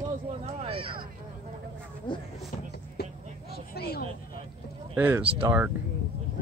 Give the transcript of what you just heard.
It is dark.